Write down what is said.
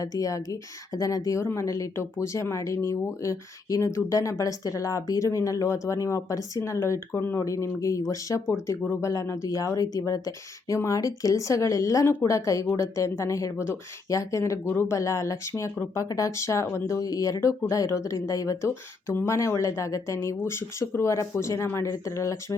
ಹಳದಿಯಾಗಿ ಅದನ್ನು ದೇವ್ರ ಮನೇಲಿಟ್ಟು ಪೂಜೆ ಮಾಡಿ. ನೀವು ಏನು ದುಡ್ಡನ್ನು ಬಳಸ್ತಿರಲ್ಲ, ಆ ಬೀರುವಿನಲ್ಲೋ ಅಥವಾ ನೀವು ಆ ಪರ್ಸಿನಲ್ಲೋ ಇಟ್ಕೊಂಡು ನೋಡಿ, ನಿಮಗೆ ಈ ವರ್ಷ ಪೂರ್ತಿ ಗುರುಬಲ ಅನ್ನೋದು ಯಾವ ರೀತಿ ಬರುತ್ತೆ. ನೀವು ಮಾಡಿದ ಕೆಲಸಗಳೆಲ್ಲನೂ ಕೂಡ ಕೈಗೂಡುತ್ತೆ ಅಂತಲೇ ಹೇಳ್ಬೋದು. ಯಾಕೆಂದರೆ ಗುರುಬಲ, ಲಕ್ಷ್ಮಿಯ ಕೃಪಾಕಟಾಕ್ಷ ಒಂದು ಎರಡೂ ಕೂಡ ಇರೋದ್ರಿಂದ ಇವತ್ತು ತುಂಬಾ ಒಳ್ಳೆಯದಾಗತ್ತೆ. ನೀವು ಶುಕ್ರವಾರ ಪೂಜೆನ ಮಾಡಿರ್ತೀರಲ್ಲ ಲಕ್ಷ್ಮೀ.